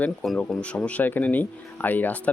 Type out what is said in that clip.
কোনো রকম সমস্যা এখানে নেই। আর এই রাস্তার।